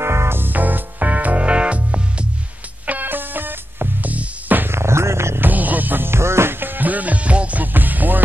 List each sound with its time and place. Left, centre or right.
0.0 s music: right
2.9 s music: right
4.6 s music: right
5.4 s music: right
6.6 s music: right